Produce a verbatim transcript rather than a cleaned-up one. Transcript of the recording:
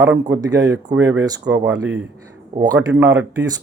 కారం కొద్దిగా ఎక్కువే వేసుకోవాలి. ఒకటిన్నర టీ.